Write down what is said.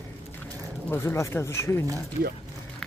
Aber so läuft er so schön, ne? Ja.